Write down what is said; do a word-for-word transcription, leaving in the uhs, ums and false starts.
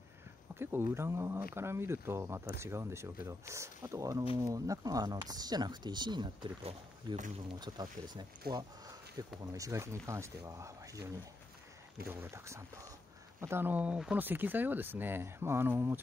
結構裏側から見るとまた違うんでしょうけど、あとあの中があの土じゃなくて石になってるという部分もちょっとあってですね、ここは結構この石垣に関しては非常に見どころたくさんと。またあのこの石材はですね、まあ、あのもち